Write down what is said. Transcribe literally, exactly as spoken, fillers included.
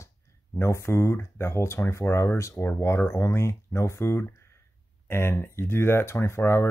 no food, that whole twenty-four hours, or water only, no food. And you do that twenty-four hours.